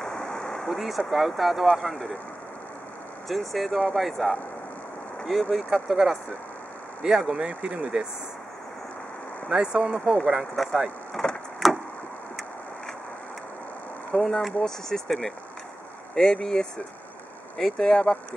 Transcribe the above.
ボディ色アウタードアハンドル、純正ドアバイザー、UV カットガラス、リア5面フィルムです。内装の方をご覧ください。盗難防止システム、ABS、8エアバッグ。